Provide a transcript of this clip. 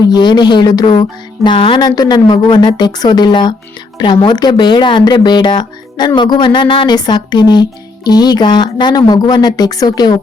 ಏನೇ ಹೇಳಿದ್ರು ನಾನಂತೂ ನನ್ನ ಮಗುವನ್ನ ತೆಗ್ಸೋದಿಲ್ಲ. ಪ್ರಮೋದ್ಗೆ ಬೇಡ ಅಂದ್ರೆ ಬೇಡ, ನನ್ನ ಮಗುವನ್ನ ನಾನೇ ಸಾಕ್ತೀನಿ. ಈಗ ನಾನು ಮಗುವನ್ನ ತೆಗ್ಸೋಕೆ.